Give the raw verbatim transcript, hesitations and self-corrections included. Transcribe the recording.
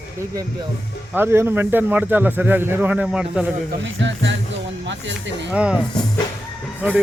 B B M P ಅವರು. ಆದ್ರೆ ಏನು ಮೇಂಟೈನ್ ಮಾಡ್ತಾ ಇಲ್ಲ, ಸರಿಯಾಗಿ ನಿರ್ವಹಣೆ ಮಾಡ್ತಾ ಇಲ್ಲ. ಕಮಿಷನರ್ ಸಾರ್ಗೆ ಒಂದು ಮಾತು ಹೇಳ್ತೀನಿ. ಹಾಂ, ನೋಡಿ.